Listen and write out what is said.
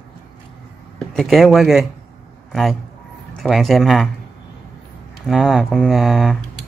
Thiết kế quá ghê. Này các bạn xem ha, nó là con.